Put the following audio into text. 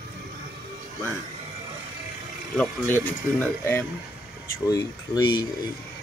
បាទលុកលៀតគឺនៅអែមឈុយភ្លីអី។